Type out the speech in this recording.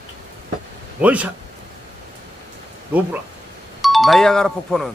원샷 노브라. 나이아가라 폭포는.